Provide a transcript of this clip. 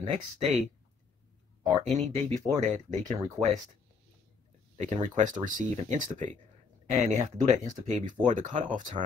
Next day or any day before that, they can request to receive an InstaPay. And they have to do that InstaPay before the cutoff time.